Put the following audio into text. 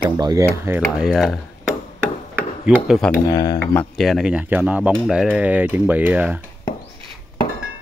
Trong đội ghe thì lại vuốt cái phần mặt che này cả nhà cho nó bóng để chuẩn bị.